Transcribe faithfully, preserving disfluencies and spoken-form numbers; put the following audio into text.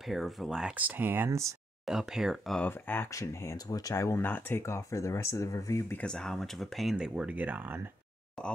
A pair of relaxed hands, a pair of action hands, which I will not take off for the rest of the review because of how much of a pain they were to get on.